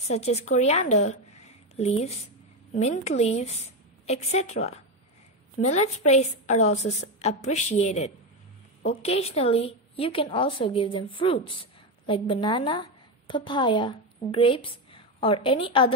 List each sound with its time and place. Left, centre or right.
0.1 s a woman's voice: centre